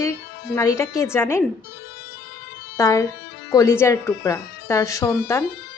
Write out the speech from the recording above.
নারীটা কে জানেন? তার কলিজার টুকরা, তার সন্তান।